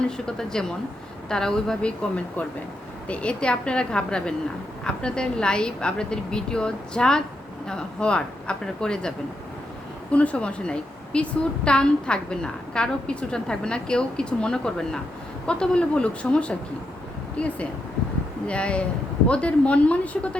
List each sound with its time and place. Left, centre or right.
0.3 s a woman's voice: centre
3.1 s a woman's voice: centre